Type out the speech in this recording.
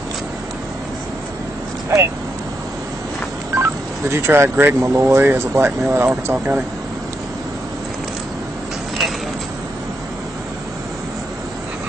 Okay. Did you try Greg Malloy as a black male out of Arkansas County?